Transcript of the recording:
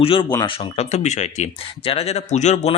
পুজোর বোনাস সংক্রান্ত বিষয়টি। যারা যারা পুজোর বোনাস